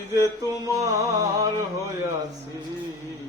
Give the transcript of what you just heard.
যে তোমার হইয়াছি।